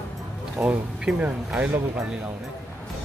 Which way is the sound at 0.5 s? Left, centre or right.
Centre.